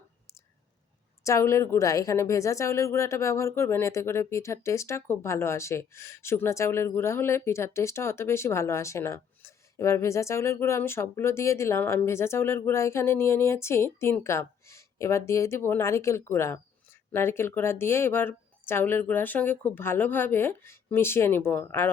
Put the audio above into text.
চাউলের গুঁড়া। এখানে ভেজা চাউলের গুঁড়াটা ব্যবহার করবেন, এতে করে পিঠার টেস্টটা খুব ভালো আসে। শুকনা চাউলের গুঁড়া হলে পিঠার টেস্টটা অত বেশি ভালো আসে না। এবার ভেজা চাউলের গুঁড়ো আমি সবগুলো দিয়ে দিলাম। আমি ভেজা চাউলের গুঁড়া এখানে নিয়ে নিয়েছি 3 কাপ। এবার দিয়ে দিব নারিকেল কুড়া। নারকেল কুড়া দিয়ে এবার চাউলের গুঁড়ার সঙ্গে খুব ভালোভাবে মিশিয়ে নিব। আর